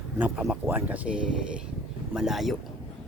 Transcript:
Ng pamakuan kasi malayo.